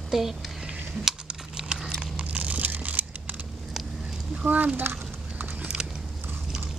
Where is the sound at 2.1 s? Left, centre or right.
Right.